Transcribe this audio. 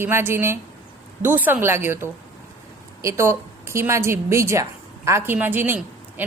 ખીમાજીને દુસંગ લાગ્યો હતો. એ તો ખીમાજી બીજા, આ ખીમાજી નહીં.